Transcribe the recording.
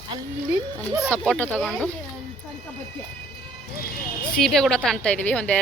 ಒಂದು ಸಪೋಟ ತಗೊಂಡು ಸೀಬೆ ಕೂಡ ತಾಣ್ತಾ ಇದೀವಿ. ಒಂದು.